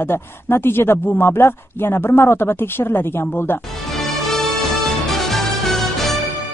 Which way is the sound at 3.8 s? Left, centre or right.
Centre.